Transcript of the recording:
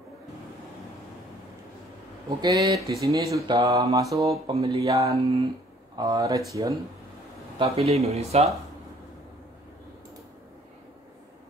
Oke, di sini sudah masuk pemilihan region. Kita pilih Indonesia.